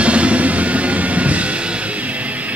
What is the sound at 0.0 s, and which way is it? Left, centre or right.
Music, right.